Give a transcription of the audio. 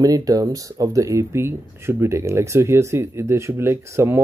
Many terms of the AP should be taken. Like, so here, see, there should be like sum.